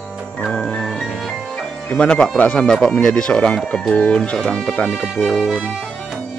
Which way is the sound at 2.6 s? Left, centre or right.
Centre.